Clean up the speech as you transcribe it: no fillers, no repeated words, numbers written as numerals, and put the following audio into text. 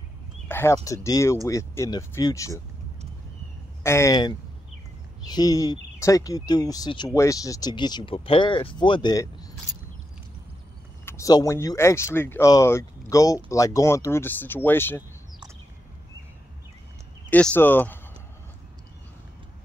have to deal with in the future. And he take you through situations to get you prepared for that. So when you actually go like going through the situation, it's a